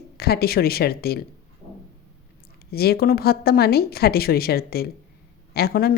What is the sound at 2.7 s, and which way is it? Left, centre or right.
A woman's voice, left.